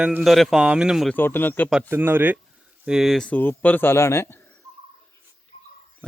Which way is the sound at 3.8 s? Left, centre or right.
Left.